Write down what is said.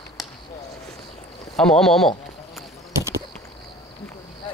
Vamos, vamos, vamos.